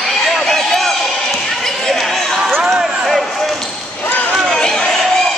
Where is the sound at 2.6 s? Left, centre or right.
Right.